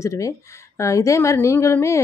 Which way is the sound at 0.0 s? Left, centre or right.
Left.